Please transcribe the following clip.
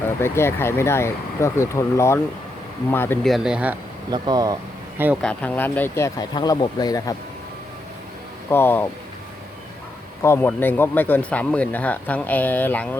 ไปแก้ไขไม่ได้ ก็คือทนร้อนมาเป็นเดือนเลยฮะ แล้วก็ให้โอกาสทางร้านได้แก้ไขทั้งระบบเลยนะครับ ก็หมดในงบไม่เกิน 30,000นะฮะ ทั้งแอร์หลัง